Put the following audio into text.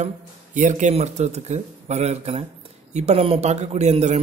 இயற்கை மருத்துவத்துக்கு வர இருக்கிறேன். இப்போ நம்ம பார்க்கக்கூடிய அந்த